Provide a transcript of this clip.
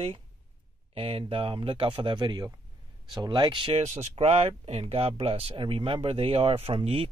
And look out for that video. So like, share, subscribe, and God bless. And remember, they are from Yii.